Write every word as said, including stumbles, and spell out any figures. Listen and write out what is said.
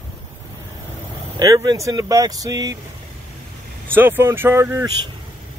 Air vents in the back seat. Cell phone chargers.